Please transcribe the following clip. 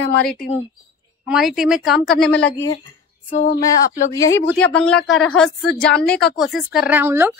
हमारी टीम काम करने में लगी है। सो मैं आप लोग यही भूतिया बंगला का रहस्य जानने का कोशिश कर रहे हैं हम लोग।